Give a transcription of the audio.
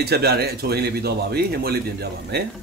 ချက်ပြတဲ့အချိုဟင်းလေးပြီးတော့ပါပြီ။ဟင်းပွဲလေးပြင်ပြပါမယ်။